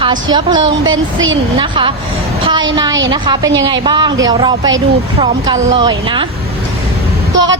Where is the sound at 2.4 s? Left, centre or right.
Centre.